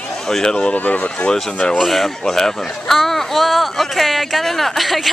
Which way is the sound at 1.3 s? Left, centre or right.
Centre.